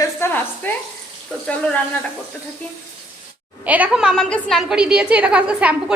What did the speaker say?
ভাসতে। তো চলো রান্নাটা করতে থাকি। এরকম মামামকে স্নান করিয়ে দিয়েছি, এরকম আজকে শ্যাম্পু।